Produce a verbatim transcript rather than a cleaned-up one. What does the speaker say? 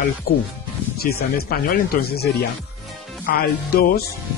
Q. Si está en español, entonces sería al dos.